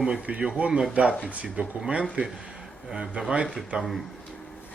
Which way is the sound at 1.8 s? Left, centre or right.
Right.